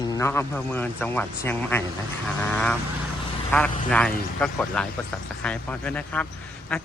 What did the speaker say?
เนาะอำเภอเมืองจังหวัดเชียงใหม่นะครับ ถ้าใครก็กดไลค์กด subscribe พอด้วยนะครับ